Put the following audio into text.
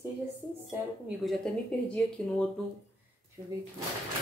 Seja sincero comigo. Eu já até me perdi aqui no outro. Deixa eu ver aqui.